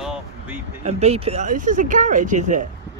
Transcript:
And BP. And BP. This is a garage, is it?